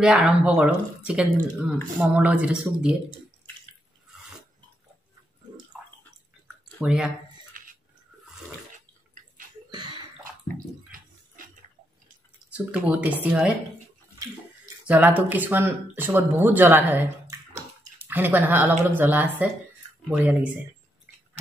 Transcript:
আৰম্ভ কৰোঁ চিকেন ম'মৰ লগত যিটো চুপ দিয়ে, বঢ়িয়া। চুপটো বহুত টেষ্টি হয়। জ্বলাটো কিছুমান চুপত বহুত জ্বলা থাকে, সেনেকুৱা নহয়, অলপ অলপ জ্বলা আছে, বঢ়িয়া লাগিছে।